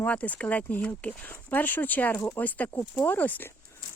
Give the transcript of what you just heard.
Скелетні гілки. В першу чергу ось таку поросль.